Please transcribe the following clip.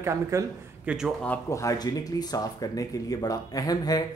Chemical कि जो आपको हाइजीनिकली साफ़ करने के लिए बड़ा अहम है।